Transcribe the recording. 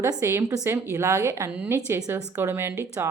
Same to same ఇలాగే అన్నీ చేసేసుకోవడమే అండి.